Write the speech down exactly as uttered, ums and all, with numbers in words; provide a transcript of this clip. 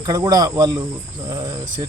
అక్కడ కూడా వాళ్ళు.